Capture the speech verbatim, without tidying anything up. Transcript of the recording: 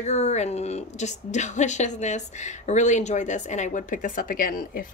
And just deliciousness. I really enjoyed this, and I would pick this up again if